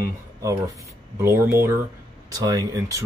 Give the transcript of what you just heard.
Our blower motor tying into